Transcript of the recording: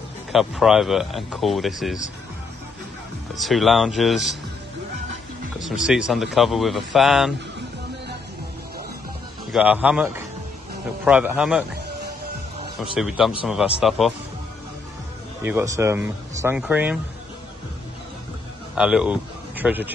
Look how private and cool this is. Got two lounges, got some seats undercover with a fan. You got our hammock, little private hammock. Obviously we dumped some of our stuff off. You got some sun cream, our little treasure chest.